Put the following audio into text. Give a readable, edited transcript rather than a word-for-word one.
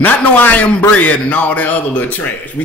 Not no I am bread and all that other little trash. We